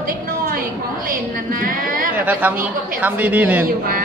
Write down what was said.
เด็กน้อยของเล่นน่ะนะ เนี่ยถ้าทำดีๆ เนี่ย อยู่วะ